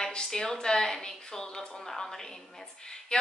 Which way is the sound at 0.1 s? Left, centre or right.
Centre.